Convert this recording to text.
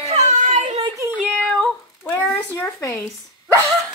Hi, look at you. Where is your face?